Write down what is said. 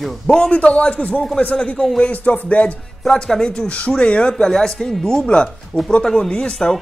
Bom, mitológicos, vamos começando aqui com Waste of Dead, praticamente um shoot'em up. Aliás, quem dubla o protagonista é o